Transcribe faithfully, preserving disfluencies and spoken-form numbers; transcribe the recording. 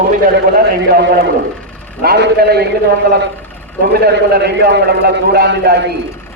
తొమ్మిది అడుగుల రెండు అంగుళములు. నాలుగు వేల ఎనిమిది వందల తొమ్మిది అడుగుల రెండు అంగుళముల దూరాన్ని లాగి.